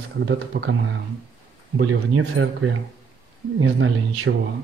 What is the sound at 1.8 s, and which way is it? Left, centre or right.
Speech, right.